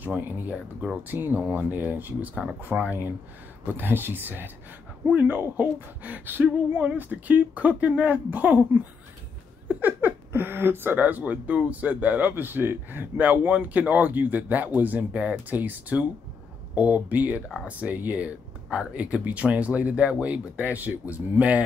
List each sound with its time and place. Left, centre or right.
0.0 s speech: right